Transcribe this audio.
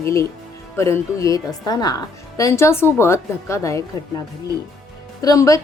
गेले, परंतु येत असताना त्यांच्यासोबत धक्कादायक घटना घडली. त्र्यंबक.